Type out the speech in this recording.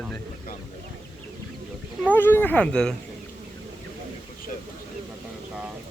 Może i na handel.